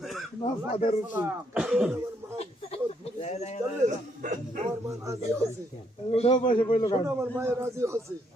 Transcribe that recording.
না ফাদার। কারণ আমার মা আমার মা রাজি আছে। ওটাও পয়সা পড়লো। আমার মায়ের রাজি আছে।